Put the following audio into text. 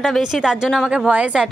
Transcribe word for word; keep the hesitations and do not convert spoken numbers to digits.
বেশি, তার জন্য আমাকে ভয়েস অ্যাড।